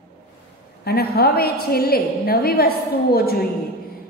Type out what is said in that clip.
અને હવે છેલ્લે નવી વસ્તુઓ જોઈએ.